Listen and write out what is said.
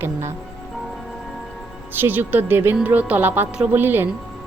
না। শ্রীযুক্ত দেবেন্দ্র তলাপাত্র বলিলেন,